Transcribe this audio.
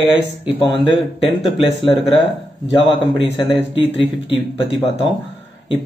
Guys, இப்போ வந்து 10th பிளேஸில் இருக்கிற ஜாவா கம்பெனியை சேர்ந்த SD 350 பற்றி பார்த்தோம்.